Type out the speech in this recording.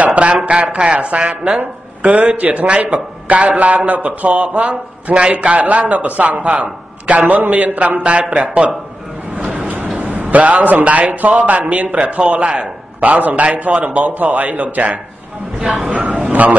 15កើតខែអាសាឍហ្នឹង គឺជាថ្ងៃបង្កើតឡើងនៅពធផង ថ្ងៃកើតឡើងនៅព្រះសង្ឃផង។ កាលមុនមានត្រឹមតែព្រះពុទ្ធ ព្រះអង្គសម្ដែងធម៌បានមានព្រះធម៌ឡើង។ ព្រះអង្គសម្ដែងធម៌ដំបូងធម៌អីលោកចា? ធម្ម